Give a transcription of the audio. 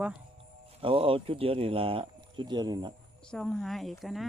เอาจุดเดียวนี่ล่ะ จุดเดียวนี่ล่ะ ส่องหาอีกกันนะ